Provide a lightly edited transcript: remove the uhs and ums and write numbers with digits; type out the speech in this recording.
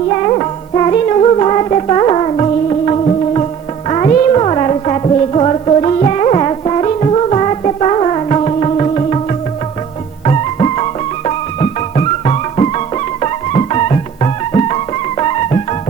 সারিনু ভাত পানি, আরে মরার সাথে ঘর করিয়া সারিনু ভাত পানি।